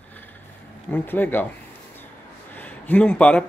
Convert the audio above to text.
Muito legal. E não para.